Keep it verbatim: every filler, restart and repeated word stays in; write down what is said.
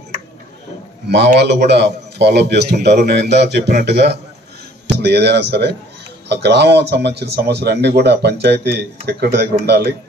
మా వాళ్ళు కూడా ఫాలోఅప్ చేస్తుంటారు. నేను ఇందాక చెప్పినట్టుగా అసలు ఏదైనా సరే ఆ గ్రామం సంబంధించిన సమస్యలు అన్నీ కూడా పంచాయతీ సెక్రటరీ దగ్గర ఉండాలి.